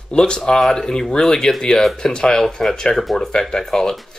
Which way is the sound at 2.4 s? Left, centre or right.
Centre.